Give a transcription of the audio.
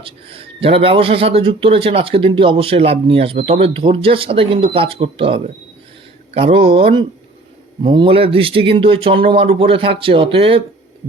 যারা ব্যবসার সাথে যুক্ত রয়েছেন আজকের দিনটি অবশ্যই লাভ নিয়ে আসবে, তবে ধৈর্যের সাথে কিন্তু কাজ করতে হবে, কারণ মঙ্গলের দৃষ্টি কিন্তু ওই চন্দ্রমার উপরে থাকছে। অতএব